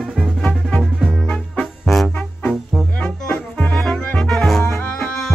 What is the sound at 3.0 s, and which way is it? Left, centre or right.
Music, centre.